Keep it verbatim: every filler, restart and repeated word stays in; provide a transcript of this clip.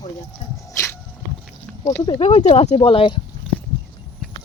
কত পেঁপে হয়েছে গাছে বলায়।